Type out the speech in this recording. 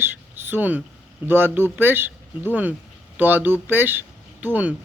সুন, দোয়া দু পেশ দুন, ত দু পেশ তুন।